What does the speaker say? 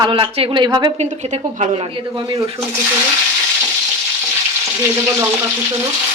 ভালো লাগছে এগুলো, এইভাবে কিন্তু খেতে খুব ভালো লাগে। দিয়ে দেবো আমি রসুন কুচোনো, দিয়ে দেবো লঙ্কা কুচোনো।